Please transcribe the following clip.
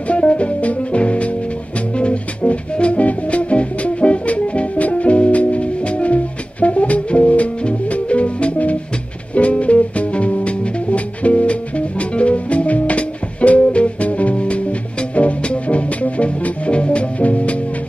(no speech)